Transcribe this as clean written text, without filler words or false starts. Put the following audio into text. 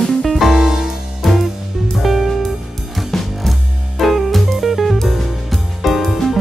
(no speech)